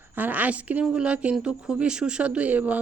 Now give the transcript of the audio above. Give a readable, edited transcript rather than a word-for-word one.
আর আইসক্রিমগুলো কিন্তু খুবই সুস্বাদু এবং